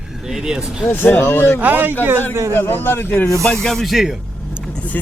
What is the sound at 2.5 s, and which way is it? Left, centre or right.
Speech, left.